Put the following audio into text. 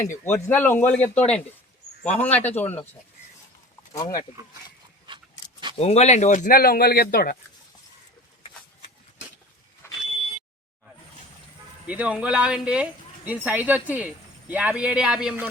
Original Ongole గెత్తోడండి. మొహం గట్ట చూడండి ఒకసారి, మొహం గట్ట ఒంగోలు అండి, ఒరిజినల్ ఒంగోలు గెత్తోడ. ఇది ఒంగోలు ఆవండి. దీని సైజ్ వచ్చి 57 58.